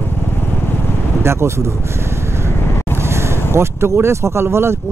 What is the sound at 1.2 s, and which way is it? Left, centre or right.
Speech, right.